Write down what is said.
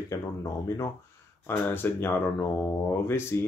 Che non nomino, segnarono Vecino.